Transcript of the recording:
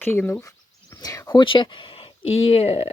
Кинув. Хоче і.